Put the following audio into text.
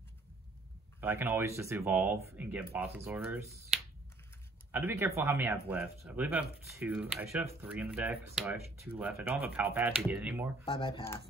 But I can always just evolve and get boss's orders. I have to be careful how many I have left. I believe I have 2. I should have 3 in the deck, so I have 2 left. I don't have a Pal Pad to get anymore. Bye-bye path.